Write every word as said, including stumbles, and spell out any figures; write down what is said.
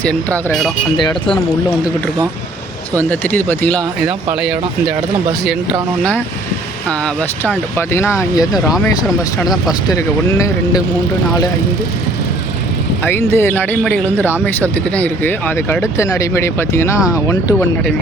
என்ட்ராகிற இடம். அந்த இடத்துல நம்ம உள்ளே வந்துக்கிட்டு இருக்கோம். ஸோ அந்த தெரியுது பார்த்தீங்களா, இதுதான் பழைய இடம். இந்த இடத்துல பஸ் என்ட்ரானோடனே பஸ் ஸ்டாண்டு பார்த்தீங்கன்னா இங்கேருந்து ராமேஸ்வரம் பஸ் ஸ்டாண்டு தான் ஃபஸ்ட்டு இருக்குது. ஒன்று, ரெண்டு, மூன்று, நாலு, ஐந்து, ஐந்து நடைமேடைகள் வந்து ராமேஸ்வரத்துக்கு தான் இருக்குது. அதுக்கு அடுத்த நடைமேடை பார்த்தீங்கன்னா one to one நடைமேடை.